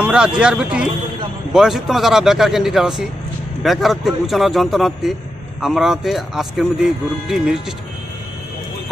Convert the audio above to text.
আমরা জেআরবিটি বয়সোত্তম যারা বেকার ক্যান্ডিডেট আছি, বেকারত্বে গুছানোর যন্ত্রণার্থে আমরা আজকের মধ্যে group D merit.